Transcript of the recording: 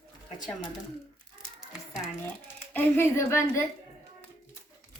Açamadım. Bir saniye. Emre de ben de.